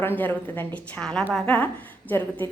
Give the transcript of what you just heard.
జరుగుతుందండి. చాలా బాగా జరుగుతుంది.